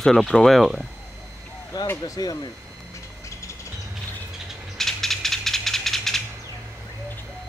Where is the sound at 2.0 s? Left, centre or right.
Left.